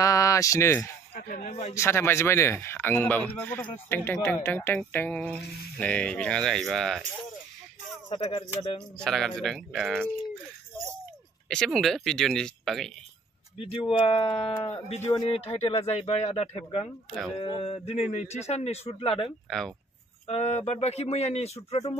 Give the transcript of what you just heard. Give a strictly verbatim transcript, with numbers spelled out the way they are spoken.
गासिनो साथा बायजोब्बायनो आं बाबो टें टें टें टें टें टें। नै बिथाङा जाहैबाय साथा गाज्रि जादों। साथा गाज्रि जादों। दा एसे बुंदो भिडिअनि बागै। भिडिअआ भिडिअनि टाइटेला जाहैबाय आदा थेबगां। आरो दिनै नैथि साननि शुट लादों। औ। बाद बाखि मैयानि शुटफ्राथ'।